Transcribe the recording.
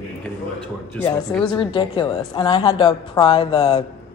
Getting my torque. Just yes, it was ridiculous. And I had to pry the